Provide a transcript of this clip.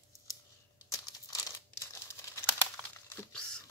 Oops.